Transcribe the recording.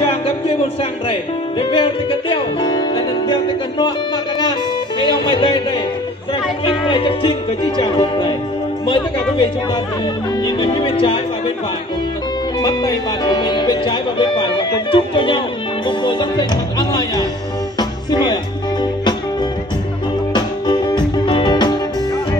Găp djuê ƀuôn sang drei, drei weo ti kđiâo, leh anăn weo ti knuă mă kngan kơ ayŏng amai adei drei, drei kơ klei jăk jĭn kơ jih jang phung drei. Mời tất cả quý vị chúng ta sẽ nhìn về phía bên trái và bên phải, cùng bắt tay bạn của mình ở bên trái và bên phải và cùng chúc cho nhau một mùa Giáng sinh thật an lành ạ. Xin mời ạ.